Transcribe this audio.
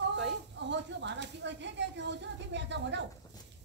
Cấy. Hồi xưa bảo là chị ơi, thế hồi xưa thế mẹ chồng ở đâu?